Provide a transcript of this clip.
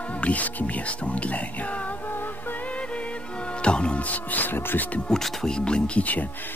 Bliskim jest omdlenia. Tonąc w srebrzystym ucz twoich błękicie,